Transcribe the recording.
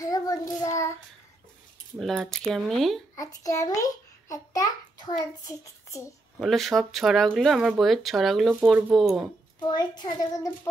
Hello বন্ধুরা, বলো আজকে আমি একটা ছড়া শিখছি। বলো সব ছড়াগুলো, আমার বইয়ের ছড়াগুলো পড়বো। বইয়ের ছড়াগুলো।